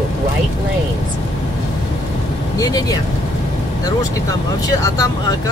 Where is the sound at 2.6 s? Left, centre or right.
Centre.